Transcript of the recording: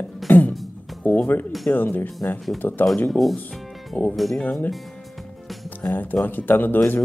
Over e under, né? Aqui o total de gols, over e under. Então aqui está no 2,5.